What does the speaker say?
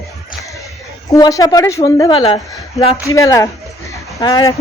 কুয়াশা পড়ে সন্ধেবেলা, রাত্রিবেলা, আর এখন।